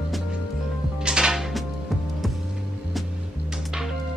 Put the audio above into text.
(no speech)